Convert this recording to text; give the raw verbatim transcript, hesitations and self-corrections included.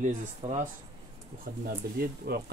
Les strass وخدمه باليد.